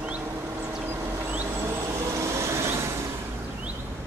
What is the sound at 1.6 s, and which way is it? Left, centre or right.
Vehicle, right.